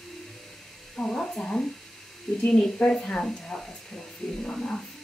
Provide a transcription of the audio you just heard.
Oh, well done. We do need both hands to help us put our food in our mouth.